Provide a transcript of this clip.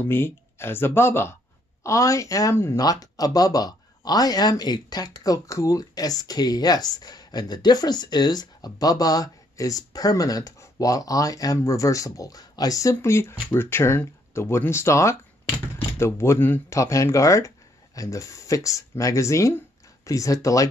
Me as a Bubba. I am not a Bubba. I am a Tactical Cool SKS, and the difference is a Bubba is permanent while I am reversible. I simply return the wooden stock, the wooden top hand guard, and the fixed magazine. Please hit the like